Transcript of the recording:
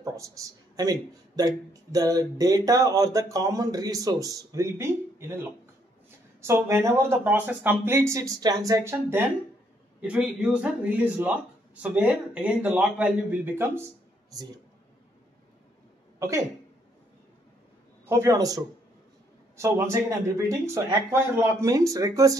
Process. I mean, the data or the common resource will be in a lock. So whenever the process completes its transaction, then it will use the release lock. So where again the lock value will becomes 0. Okay. Hope you understood. So once again I'm repeating. So acquire lock means request